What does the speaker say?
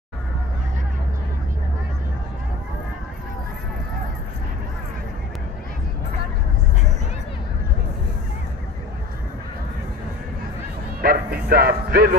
Partita veloce.